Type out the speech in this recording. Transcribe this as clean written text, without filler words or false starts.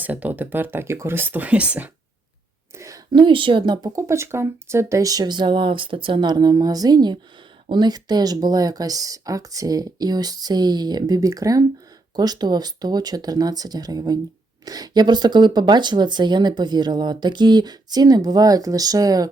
То тепер так і користуюся. Ну і ще одна покупочка — це те, що взяла в стаціонарному магазині. У них теж була якась акція, і ось цей BB-крем коштував 114 гривень. Я просто коли побачила це, я не повірила. Такі ціни бувають лише